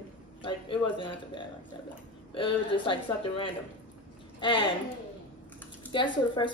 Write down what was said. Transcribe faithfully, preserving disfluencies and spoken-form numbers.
Like, it wasn't nothing bad like that though. It was just like something random. And guess who the first